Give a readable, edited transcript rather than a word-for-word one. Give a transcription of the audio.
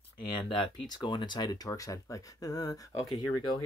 And Pete's going inside of Torque's head, like, okay, here we go.